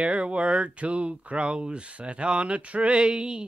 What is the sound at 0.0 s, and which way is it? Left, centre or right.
Speech, right.